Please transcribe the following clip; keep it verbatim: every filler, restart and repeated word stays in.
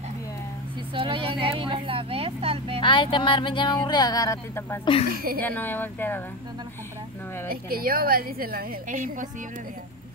Bien. Si solo llegué y los lavé, tal vez. Ay, este Marvin ya me aburrió, agárrate y pasa. Ya no voy a voltear a ver. ¿Dónde los compraste? No voy a ver. Es que yo, va, dice el Ángel. Es imposible, mira.